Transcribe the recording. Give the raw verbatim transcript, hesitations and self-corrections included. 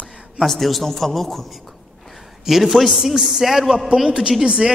Mas Deus não falou comigo. E ele foi sincero a ponto de dizer: